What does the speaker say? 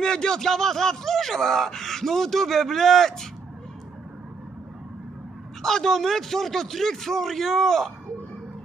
Делать, я вас обслуживаю на ютубе, блядь. I don't make circus tricks for you.